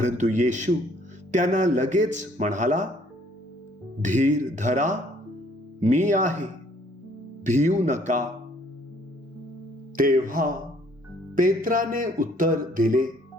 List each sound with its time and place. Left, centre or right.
0.0 s a man's voice: right
4.0 s a man's voice: right
9.9 s a sound: right